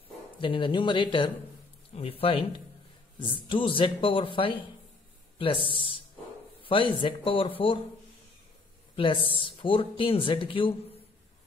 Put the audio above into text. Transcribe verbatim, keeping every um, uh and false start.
Then in the numerator we find two z power five plus five z power four plus fourteen z cube.